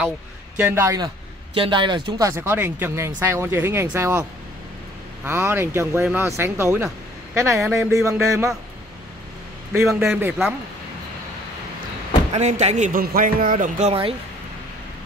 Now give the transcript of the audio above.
Trên đây nè, trên đây là chúng ta sẽ có đèn trần ngàn sao, anh chị thấy ngàn sao không? Đó, đèn trần của em nó sáng tối nè. Cái này anh em đi ban đêm á, đi ban đêm đẹp lắm. Anh em trải nghiệm phần khoan động cơ máy.